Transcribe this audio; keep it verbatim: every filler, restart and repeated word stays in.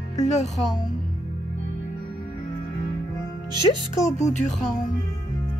le rang jusqu'au bout du rang.